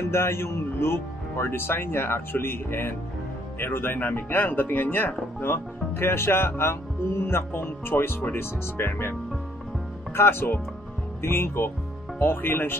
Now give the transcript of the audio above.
Maganda yung look or design niya actually, and aerodynamic nga ang datingan niya, no? Kaya siya ang una kong choice for this experiment. Kaso, tingin ko, okay lang siya.